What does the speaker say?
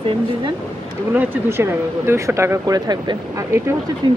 Same design, এগুলো হচ্ছে 200 টাকা করে। 200 টাকা করে থাকবে। আর এটা হচ্ছে 300।